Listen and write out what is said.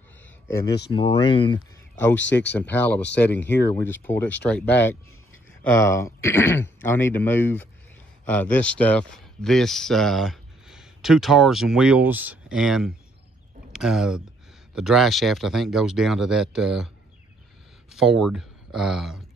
And this maroon 06 Impala was sitting here, and we just pulled it straight back. I need to move this stuff, this two tires and wheels, and the drive shaft, I think, goes down to that Ford.